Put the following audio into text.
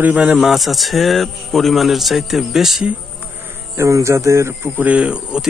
পরিমাণে মাছ আছে পরিমাণের চাইতে বেশি, এবং যাদের পুকুরে অতি